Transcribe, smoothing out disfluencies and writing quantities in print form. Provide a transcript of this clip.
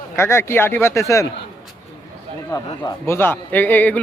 কাকা কি আটি বাঁধতেছেন? বোঝা। এগুলো।